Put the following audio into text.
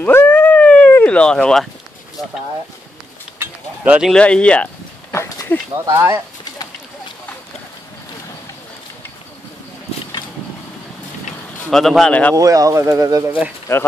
เว้ยรอเถอะวะ รอตาย รอจริงเลยไอ้เหี้ย รอตาย ขอสัมภาษณ์หน่อยครับ โอ้ยเอาไปไปไปไปไป เดี๋ยว